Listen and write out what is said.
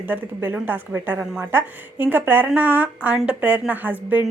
ఇద్దరికి balloon task పెట్టారనమాట. ఇంకా ప్రేరణ and Prerana husband.